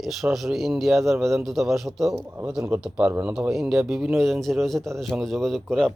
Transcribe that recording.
সরাসরি India Azerbaijan দূতাবাস হতেও আবেদন করতে পারবেন, অথবা ইন্ডিয়া বিভিন্ন এজেন্সি রয়েছে, তাদের সঙ্গে যোগাযোগ করে।